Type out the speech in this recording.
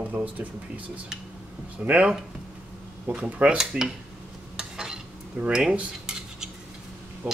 Of those different pieces. So now we'll compress the rings.